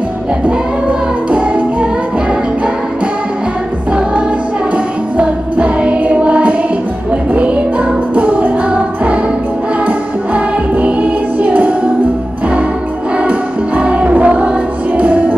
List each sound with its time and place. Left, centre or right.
0.5 s music: right
5.1 s music: right
8.1 s music: right
13.2 s music: right